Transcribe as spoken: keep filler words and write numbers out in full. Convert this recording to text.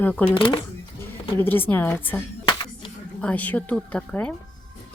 Кольорів відрізняються. А що тут таке?